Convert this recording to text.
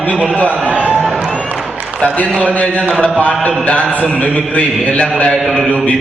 കൊണ്ടുവന്നു. സത്യം എന്ന് പറഞ്ഞു കഴിഞ്ഞാൽ നമ്മുടെ പാട്ടും ഡാൻസും മിമിക്രിയും എല്ലാം കൂടെ ആയിട്ടുള്ളൊരു.